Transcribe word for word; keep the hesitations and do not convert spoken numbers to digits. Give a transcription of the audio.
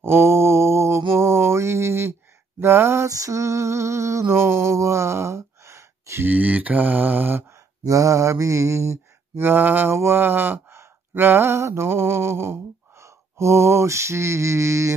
思い出すのは北上河原の星。